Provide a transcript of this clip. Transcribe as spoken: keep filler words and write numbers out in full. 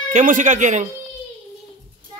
¿Qué música quieren?